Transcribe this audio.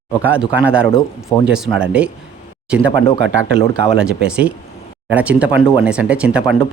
ఒక దుకాణదారుడు ఫోన్ చేస్తున్నాడండి, చింతపండు ఒక ట్రాక్టర్ లోడ్ కావాలని చెప్పేసి. ఇక్కడ చింతపండు అనేసి అంటే చింతపండు.